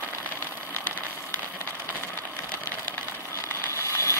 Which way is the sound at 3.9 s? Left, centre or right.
Left.